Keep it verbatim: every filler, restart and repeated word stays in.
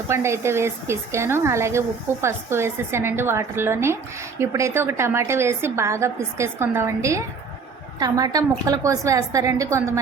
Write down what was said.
చింతపండు అయితే వేసి పిసికాను. అలాగే ఉప్పు పసుపు వేసేసానండి వాటర్లోనే. ఇప్పుడైతే ఒక టమాటా వేసి బాగా పిసికేసుకుందామండి. టమాటా ముక్కలు కోసి వేస్తారండి కొంతమంది.